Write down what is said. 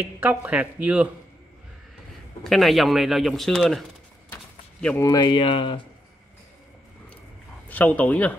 Cóc hạt dưa. Cái này dòng này là dòng xưa nè, dòng này sâu tuổi nè.